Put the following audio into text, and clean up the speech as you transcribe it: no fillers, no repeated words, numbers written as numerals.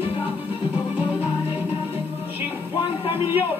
50 milioni!